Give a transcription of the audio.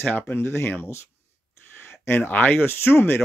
Happened to the Hammels. And I assume they